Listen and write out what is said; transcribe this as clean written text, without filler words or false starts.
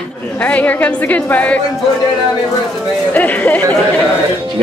All right, here comes the good part.